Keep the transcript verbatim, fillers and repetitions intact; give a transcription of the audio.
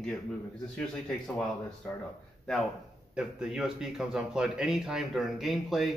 Get moving, because this usually takes a while to start up. Now, if the U S B comes unplugged anytime during gameplay,